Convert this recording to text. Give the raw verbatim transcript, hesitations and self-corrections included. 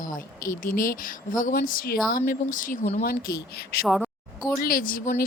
হয়। এই দিনে ভগবান শ্রীরাম এবং শ্রী হনুমানকে স্মরণ করলে জীবনে।